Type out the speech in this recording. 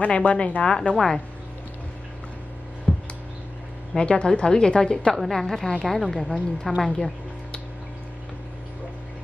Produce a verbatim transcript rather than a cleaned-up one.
Cái này bên này đó, đúng rồi. Mẹ cho thử thử vậy thôi chứ trời ơi, nó ăn hết hai cái luôn kìa, coi nhìn tham ăn chưa.